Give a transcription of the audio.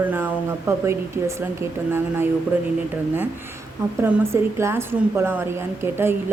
நான் அவங்க அப்பா போய் டீட்டெயில்ஸ்லாம் கேட்டு வந்தாங்க. நான் இவ கூட நின்றுட்டு இருந்தேன். அப்புறமா சரி கிளாஸ் ரூம் போகலாம் வரியான்னு கேட்டால், இல்லை.